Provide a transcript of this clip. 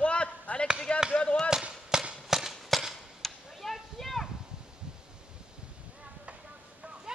Droite, Alex, fais gaffe, de la droite.